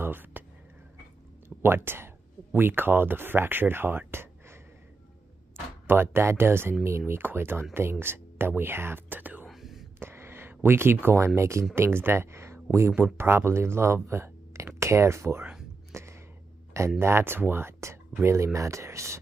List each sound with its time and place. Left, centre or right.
0.0 s a sound: right
1.6 s speech: right
5.9 s speech: right
9.5 s whispering: centre
9.9 s speech: right
15.9 s a sound: right
17.0 s speech: right